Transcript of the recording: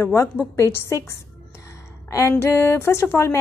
Workbook page 6. And first of all,